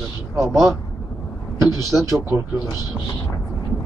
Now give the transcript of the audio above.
Ama tifüsten çok korkuyorlar.